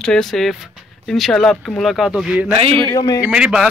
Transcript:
Stay safe. इंशाल्लाह आपकी मुलाकात होगी नेक्स्ट वीडियो में। मेरी बात।